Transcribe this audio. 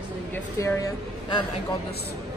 The gift area, and I got this.